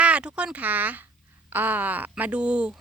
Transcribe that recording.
ทุกคนค่ะ มาดู